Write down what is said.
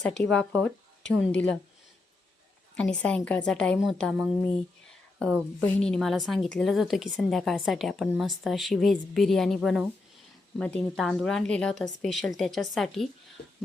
साठी वाफवत ठेवून दिलं. आणि सायंकाळचा टाईम होता. मग मी बहिणीने मला सांगितलेलंच होतं की संध्याकाळसाठी आपण मस्त अशी व्हेज बिर्याणी बनवू. मग तिने तांदूळ आणलेला होता स्पेशल त्याच्याचसाठी.